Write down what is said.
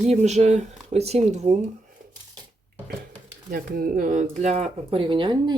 Їм же оцім двом, як для порівняння.